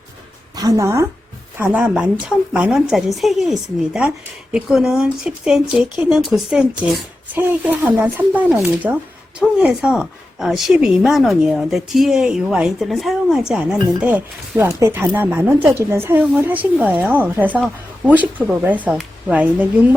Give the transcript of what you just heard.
단화 10,000원짜리 3개 있습니다. 입구는 10cm, 키는 9cm, 3개 하면 3만원이죠. 총해서 12만원이에요. 근데 뒤에 이 아이들은 사용하지 않았는데 이 앞에 단화 10,000원짜리는 사용을 하신 거예요. 그래서 50%로 해서 이 아이는